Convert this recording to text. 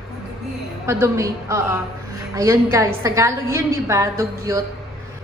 Madumi. Madumi, oo. Ayun guys, Tagalog yun, di ba? Dugyot.